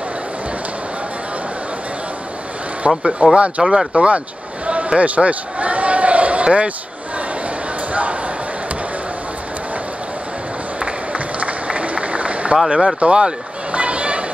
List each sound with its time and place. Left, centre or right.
2.8 s speech: right
4.6 s a sound: right
7.9 s bow-wow: right
10.8 s run: right
12.6 s speech: centre
13.0 s a sound: right